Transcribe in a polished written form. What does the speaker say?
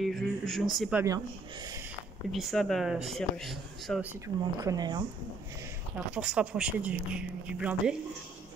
Je ne sais pas bien. Et puis ça, bah, c'est russe. Ça aussi, tout le monde connaît. Hein. Alors pour se rapprocher du blindé.